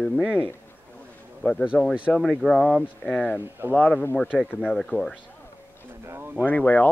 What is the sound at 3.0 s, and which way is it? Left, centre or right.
Speech, centre.